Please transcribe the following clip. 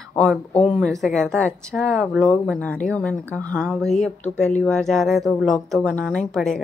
और ओम मेरे से कह रहा था अच्छा व्लॉग बना रही हूँ। मैंने कहा हाँ भाई, अब तू पहली बार जा रहा है तो व्लॉग तो बनाना ही पड़ेगा।